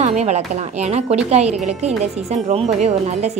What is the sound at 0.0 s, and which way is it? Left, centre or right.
Speech, right.